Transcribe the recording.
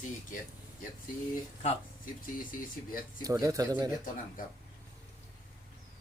4 7 7 4 ครับ 14 41 โทษเด้อโทษเด้อแม่เด้อ 11เท่านั้นครับ